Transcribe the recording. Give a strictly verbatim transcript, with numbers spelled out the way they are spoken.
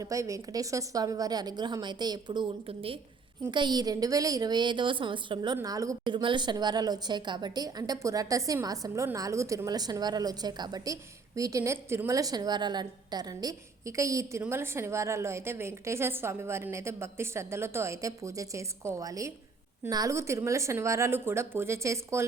వారిపై వెంకటేశ్వర స్వామి వారి అనుగ్రహం అయితే ఎప్పుడూ ఉంటుంది. ఇంకా ఈ రెండు వేల ఇరవై ఐదవ సంవత్సరంలో నాలుగు తిరుమల శనివారాలు వచ్చాయి కాబట్టి, అంటే పురట్టసి మాసంలో నాలుగు తిరుమల శనివారాలు వచ్చాయి కాబట్టి వీటినే తిరుమల శనివారాలు అంటారండి. ఇక ఈ తిరుమల శనివారాల్లో అయితే వెంకటేశ్వర స్వామి వారిని అయితే భక్తి శ్రద్ధలతో అయితే పూజ చేసుకోవాలి. నాలుగు తిరుమల శనివారాలు కూడా పూజ చేసుకోవాలి.